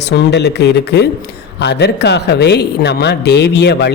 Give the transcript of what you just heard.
சுண்டலுக்கு இருக்குது. அதற்காகவே நம்ம தேவியை.